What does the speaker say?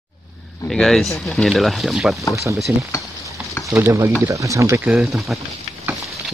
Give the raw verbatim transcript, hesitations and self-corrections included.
Oke guys, ini adalah jam empat udah sampai sini. Satu jam lagi kita akan sampai ke tempat.